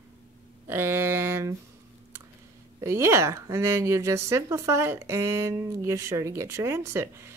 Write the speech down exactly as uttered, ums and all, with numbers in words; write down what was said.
And yeah, and then you just simplify it and you're sure to get your answer.